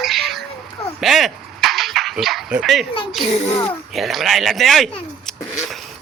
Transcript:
Eh! Eh! Yan na wala, ilan tayo, ay!